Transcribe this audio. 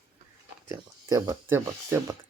ते बघ, ते बघ, ते बघ, ते बघ.